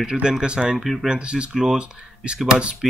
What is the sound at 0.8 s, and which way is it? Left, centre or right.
Speech, centre.